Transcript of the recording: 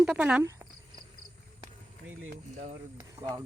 Papanam? May liw.